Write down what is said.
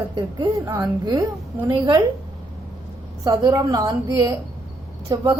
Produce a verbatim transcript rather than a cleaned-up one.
நான்கு முனைகள் சதுரம் நான்கு செவ்வக.